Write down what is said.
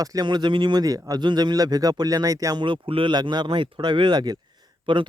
असल्यामुळे जमिनीमध्ये अजून जमिनीला भेगा पडल्या नाही, त्यामुळं फुलं लागणार नाही, थोडा वेळ लागेल. परंतु.